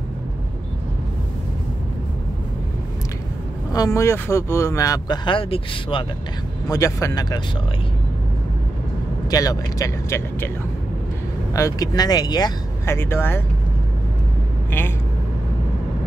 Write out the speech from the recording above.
और मुजफ्फरपुर में आपका हार्दिक स्वागत है, मुजफ्फरनगर सॉरी। चलो भाई चलो चलो चलो। और कितना रह गया हरिद्वार है?